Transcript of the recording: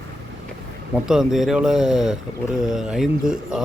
மொத்தம் அந்த ஏரியாவில் ஒரு 5-6.